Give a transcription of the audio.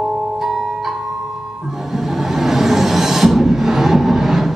(no speech)